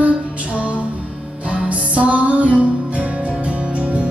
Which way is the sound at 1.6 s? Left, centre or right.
Right.